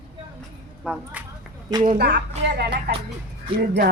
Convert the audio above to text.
வாங்க. இது வந்து இது.